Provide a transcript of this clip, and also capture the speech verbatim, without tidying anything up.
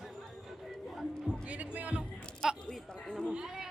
Gilid mo yung ano. Ah, uy, tangina mo.